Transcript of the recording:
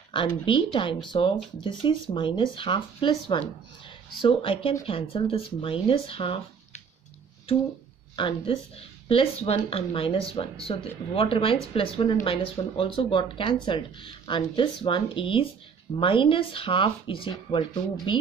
And b times of this is minus half plus 1. So I can cancel this minus half 2 and this plus 1 and minus 1. So what remains, plus 1 and minus 1 also got cancelled, and this one is minus half is equal to b.